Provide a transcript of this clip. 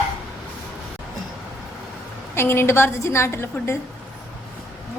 എങ്ങനെയുണ്ട് പാർച്ചി നാട്ടിലെ ഫുഡ്?